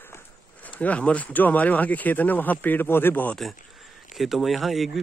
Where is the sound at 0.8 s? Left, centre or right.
Centre.